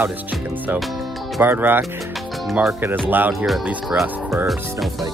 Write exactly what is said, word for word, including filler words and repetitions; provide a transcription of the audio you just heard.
Loudest chicken. So Barred Rock market is loud here, at least for us, for snowflake.